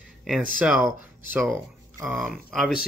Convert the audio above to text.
and sell. So obviously.